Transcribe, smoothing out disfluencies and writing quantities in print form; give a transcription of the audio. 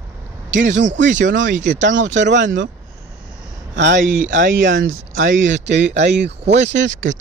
Tienes un juicio, ¿no? Y te están observando. Hay jueces que